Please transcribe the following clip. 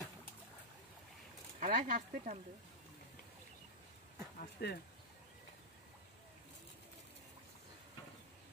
আর আসতে টানবে। আসতে।